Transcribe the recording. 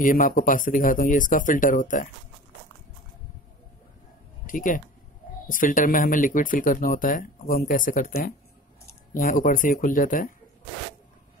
ये मैं आपको पास से दिखाता हूँ, ये इसका फ़िल्टर होता है, ठीक है। इस फ़िल्टर में हमें लिक्विड फिल करना होता है, वो हम कैसे करते हैं, यहाँ ऊपर से ये खुल जाता है।